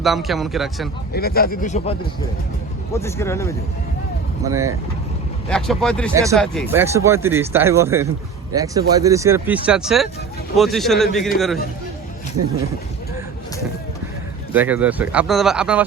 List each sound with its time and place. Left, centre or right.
0.0 s speech: centre
1.1 s speech: left
2.9 s speech: centre
5.5 s speech: centre
6.1 s speech: centre
14.5 s speech: centre